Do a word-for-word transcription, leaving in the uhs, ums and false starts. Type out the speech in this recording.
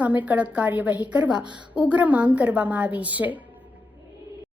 સામે કડક કાર્યવાહી કરવા ઉગ્ર માંગ કરવામાં આવી છે.